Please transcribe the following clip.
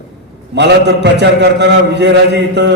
मला तर प्रचार करताना विजयराजे इथं.